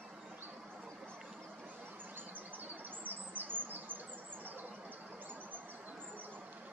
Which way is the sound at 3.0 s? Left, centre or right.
Right.